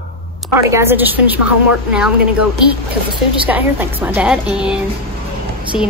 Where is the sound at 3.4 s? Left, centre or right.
Centre.